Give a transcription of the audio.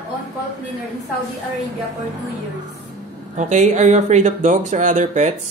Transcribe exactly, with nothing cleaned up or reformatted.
On-call cleaner in Saudi Arabia for two years. Okay, are you afraid of dogs or other pets?